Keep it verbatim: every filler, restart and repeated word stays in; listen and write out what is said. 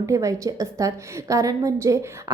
ठेवायचे असतात, कारण म्हणजे.